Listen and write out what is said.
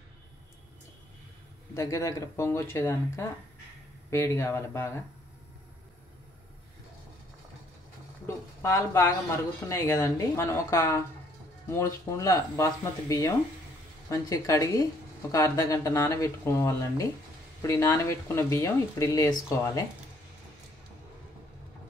దగ్గర దగ్గర పొంగొచ్చేదానిక వేడి కావాలి బాగా. ఇప్పుడు పాలు బాగా మరుగుతున్నాయి కదండి. మనం ఒక 3 స్పూన్ల బాస్మతి బియ్యం మంచిగా కడిగి ఒక అర్ధ గంట నానబెట్టుకోవాలండి. ఇప్పుడు ఈ నానబెట్టుకున్న బియ్యం ఇప్పుడు ఇల్లు వేసుకోవాలి.